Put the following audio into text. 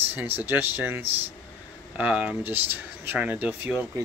Any suggestions? I'm just trying to do a few upgrades.